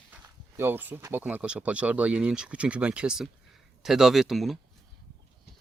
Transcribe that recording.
Yavrusu. Bakın arkadaşlar, paçalar daha yeni yeni çıkıyor. Çünkü ben kestim. Tedavi ettim bunu.